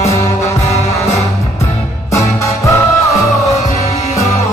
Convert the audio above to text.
(no speech)